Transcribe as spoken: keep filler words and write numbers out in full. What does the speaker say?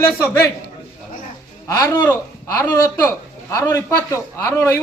Bait ಆರ್ನೂರು, ಆರ್ನೂರ ಹತ್ತು, ಆರ್ನೂರ ಇಪ್ಪತ್ತು, ಆರ್ನೂರ ಐವತ್ತು.